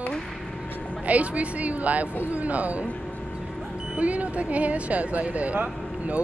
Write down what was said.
HBCU life, who you know? Who you know taking headshots like that? Huh? No.